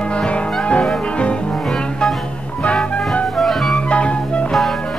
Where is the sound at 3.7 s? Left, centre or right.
Left.